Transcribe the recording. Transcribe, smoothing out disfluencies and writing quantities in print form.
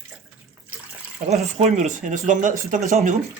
Arkadaşlar su koymuyoruz. Yani sütten de çalmayalım.